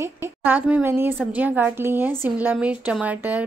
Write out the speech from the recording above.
साथ में मैंने ये सब्जियां काट ली हैं, शिमला मिर्च, टमाटर,